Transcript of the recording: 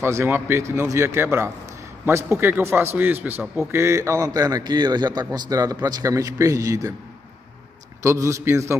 Fazer um aperto e não vir a quebrar. Mas por que que eu faço isso, pessoal? Porque a lanterna aqui ela já está considerada praticamente perdida. Todos os pinos estão